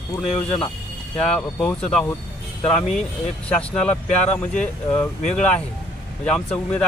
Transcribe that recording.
पूर्ण योजना ह्या पोहोचत आहोत. तर आम्ही एक शासनाला प्यारा म्हणजे वेगळा आहे, म्हणजे आमचा उमेद.